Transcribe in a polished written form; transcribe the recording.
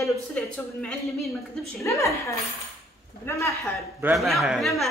بسلعته بالمعلمين، ما نكذبش عليك. بلا محل، بلا محل. بلا محل. بلا.